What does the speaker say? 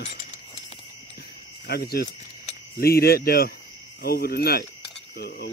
I could just leave that there over the night.